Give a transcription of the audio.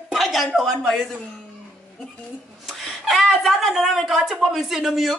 Pagya no wa no ayɛ sɛ saa na nana meka ɔte bɔ me nse na meyɛ.